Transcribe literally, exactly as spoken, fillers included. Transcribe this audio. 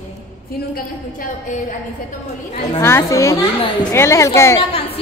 Si nunca han escuchado, el Aniceto Molina. Ah, sí. Él es el que...